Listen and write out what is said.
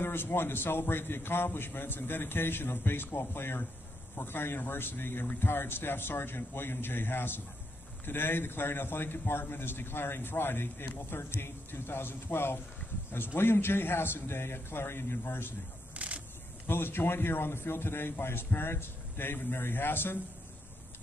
As one to celebrate the accomplishments and dedication of baseball player for Clarion University and retired Staff Sergeant William J. Hasson. Today, the Clarion Athletic Department is declaring Friday, April 13, 2012, as William J. Hasson Day at Clarion University. Bill is joined here on the field today by his parents, Dave and Mary Hasson.